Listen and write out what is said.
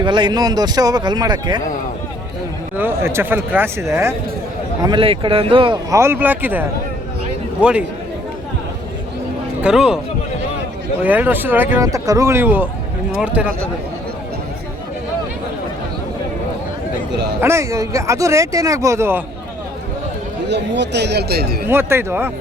ಇವೆಲ್ಲ ಇನ್ನೂ ಒಂದು ವರ್ಷ ಹೋಗ್ಬೇಕು ಅಲ್ಲಿ ಮಾಡೋಕ್ಕೆ. ಇದು HFL cross ಇದೆ. ಆಮೇಲೆ ಈ ಕಡೆ ಒಂದು ಹಾಲ್ ಬ್ಲಾಕ್ ಇದೆ. ಬೋಡಿ ಕರು, 2 ವರ್ಷದೊಳಗಿರುವಂಥ ಕರುಗಳಿವು ನಿಮ್ಗೆ ನೋಡ್ತಿರೋಂಥದ್ದು. ಅಣ್ಣ, ಈಗ ಅದು ರೇಟ್ ಏನಾಗ್ಬೋದು? ಇದು 35 ಹೇಳ್ತಾ ಇದ್ದೀವಿ. 35.